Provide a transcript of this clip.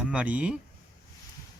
한 마리.